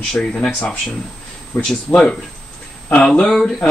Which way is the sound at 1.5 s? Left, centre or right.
Left.